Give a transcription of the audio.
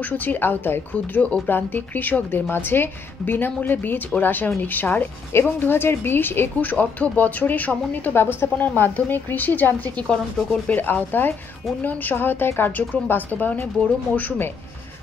কর্মসূচির আওতায় ক্ষুদ্র ও প্রান্তিক কৃষকদের মাঝে বিনামূল্যে বীজ ও রাসায়নিক সার এবং 2020-21 অর্থ বছরে সমন্বিত ব্যবস্থাপনার মাধ্যমে কৃষি যান্ত্রিকীকরণ প্রকল্পের আওতায় উন্নয়ন সহায়তায় কার্যক্রম বাস্তবায়নে বোরো মৌসুমে।